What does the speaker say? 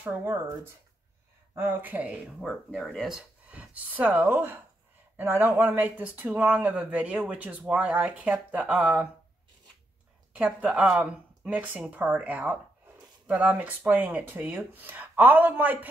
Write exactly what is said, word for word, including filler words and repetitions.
For words. Okay, where, there it is. So, and I don't want to make this too long of a video, which is why I kept the, uh, kept the um, mixing part out, but I'm explaining it to you. All of my